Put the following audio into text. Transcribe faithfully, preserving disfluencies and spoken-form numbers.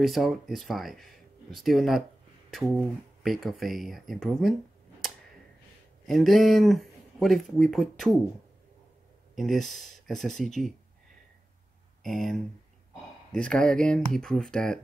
Result is five. So still not too big of a improvement. And then what if we put two in this S S C G? And this guy again, he proved that.